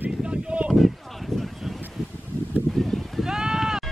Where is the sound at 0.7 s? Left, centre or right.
Centre.